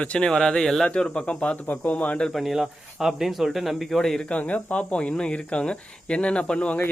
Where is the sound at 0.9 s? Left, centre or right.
Left.